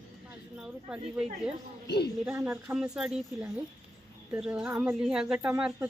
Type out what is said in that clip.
माझं नाव रुपाली वैद्य, मी राहणार खामसवाडी येथील आहे. तर आम्हाला ह्या गटामार्फत.